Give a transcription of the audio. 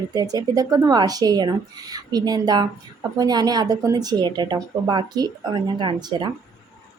എടുത്ത് വെച്ചത്. അപ്പോൾ ഇതൊക്കെ ഒന്ന് വാഷ് ചെയ്യണം. പിന്നെ എന്താ, അപ്പോൾ ഞാൻ അതൊക്കെ ഒന്ന് ചെയ്യട്ടെ കേട്ടോ. അപ്പോൾ ബാക്കി ഞാൻ കാണിച്ചു തരാം.